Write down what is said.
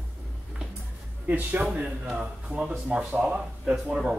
It's shown in Columbus Marsala. That's one of our